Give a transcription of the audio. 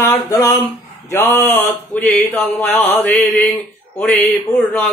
জনার্দনম যৎ পূজিতং ময়া দেবীং পরিপূর্ণং।